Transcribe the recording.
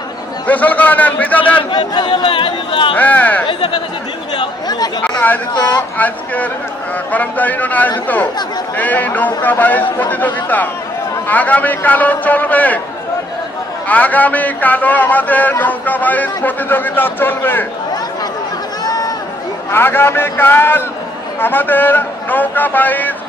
গোসল করা নেন, ভিজা দেন। হ্যাঁ, আয়োজিত আজকের করমজা ইউনিয়ন আয়োজিত এই নৌকা বাইচ প্রতিযোগিতা আগামীকালও চলবে। আগামীকালও আমাদের নৌকা বাইচ প্রতিযোগিতা চলবে। আগামীকাল আমাদের নৌকা বাইচ।